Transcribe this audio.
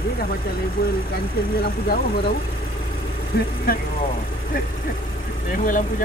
Ni dah macam level kancil punya lampu jauh kau tahu. Level lampu jauh.